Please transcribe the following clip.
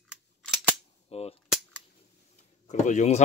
그래도 영상.